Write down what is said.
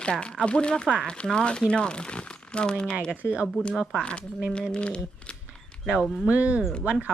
ก็เอาบุญมาฝากเนาะพี่น้อง เว้าง่ายๆก็คือเอาบุญมาฝากในมื้อนี้ แล้วมื้อวันเขา